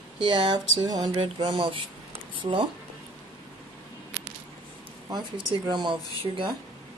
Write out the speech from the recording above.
Here I have 200 gram of flour, 150 gram of sugar.